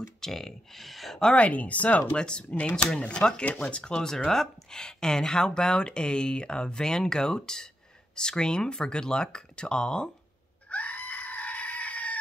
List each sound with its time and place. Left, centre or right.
0.2 s speech: centre
1.3 s speech: left
2.1 s speech: centre
10.7 s goat: left